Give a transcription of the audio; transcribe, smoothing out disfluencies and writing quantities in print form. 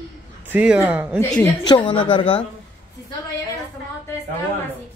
Sí, un chinchón anda cargando. Si solo ya habíamos tomado 3 camas y